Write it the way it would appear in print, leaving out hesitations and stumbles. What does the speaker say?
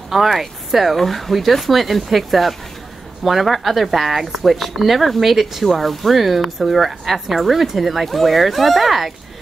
All right, so we just went and picked up one of our other bags, which never made it to our room. So we were asking our room attendant, like, where's our bag?